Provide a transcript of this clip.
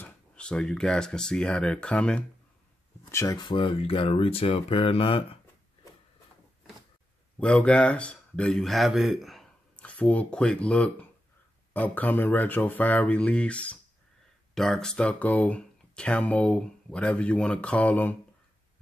So you guys can see how they're coming. Check for if you got a retail pair or not. Well, guys, there you have it. Full quick look. Upcoming Retrofire release. Dark stucco, camo, whatever you want to call them.